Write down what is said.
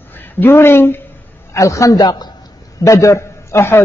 During Al-Khandaq, Badr, Uhud,